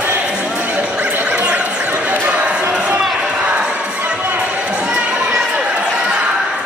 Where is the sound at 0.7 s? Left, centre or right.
Right.